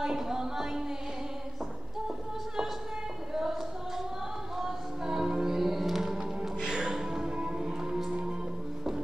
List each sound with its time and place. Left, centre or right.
0.0 s speech: centre
4.6 s music: centre
6.1 s music: centre